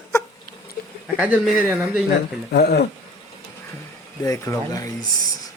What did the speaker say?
આ કાજલ મેહરિયા નામ છે, એના જ પેલા. દેખ લો ગાઈસ.